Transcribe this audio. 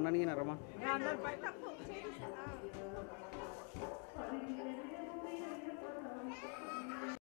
Nani Rama.